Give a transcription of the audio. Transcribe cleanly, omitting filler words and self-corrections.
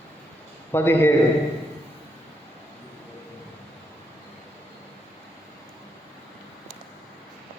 17.